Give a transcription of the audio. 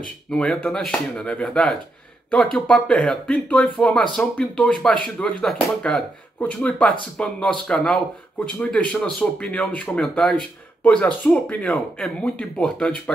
Não entra na China, não é verdade? Então aqui o papo é reto. Pintou a informação, pintou os bastidores da arquibancada. Continue participando do nosso canal, continue deixando a sua opinião nos comentários, pois a sua opinião é muito importante para